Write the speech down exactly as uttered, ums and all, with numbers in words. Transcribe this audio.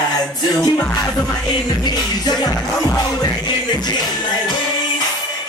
I do. Keep my eyes on my enemies. You gotta come home with that energy. Like,